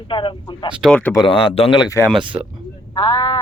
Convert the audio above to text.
అనుకుంటా. స్టువర్టుపురం దొంగలకు ఫేమస్.